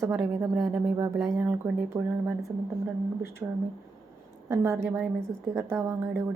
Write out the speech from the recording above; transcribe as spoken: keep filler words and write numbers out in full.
മറിയമേ, തമ്പുരാന്റെ അമ്മേ, പാപികളായ ഞങ്ങൾക്ക് വേണ്ടി എപ്പോഴും ഞങ്ങളുടെ മരണസമയത്തും തമ്പുരാനോട് അപേക്ഷിച്ചുകൊള്ളണമേ. നന്മ നിറഞ്ഞ മറിയമേ, സ്വസ്തി, കർത്താവ് അങ്ങയുടെ കൂടെ.